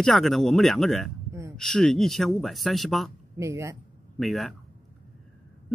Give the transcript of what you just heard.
价格呢，我们两个人是1538 美元。美元。